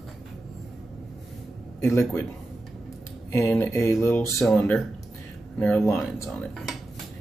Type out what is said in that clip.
A liquid in a little cylinder, and there are lines on it.